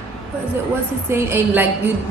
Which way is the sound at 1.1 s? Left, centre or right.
Centre.